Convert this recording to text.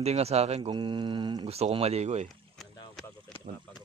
Hindi nga sa akin kung gusto ko maligo eh. Maganda ang pagupit. Papagupit.